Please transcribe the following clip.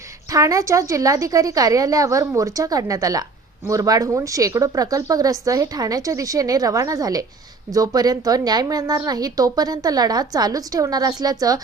ठाण्याच्या जिल्हाधिकारी कार्यालयावर मोर्चा काढण्यात आला. मुरबाडहून शेकडो प्रकल्पग्रस्त हे ठाण्याच्या दिशेने रवाना झाले. जोपर्यंत न्याय मिळणार नाही तोपर्यंत लढा चालूच ठेवणार असल्याचं.